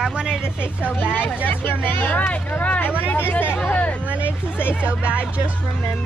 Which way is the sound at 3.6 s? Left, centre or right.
Left.